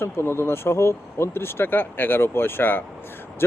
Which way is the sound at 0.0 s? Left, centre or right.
Left.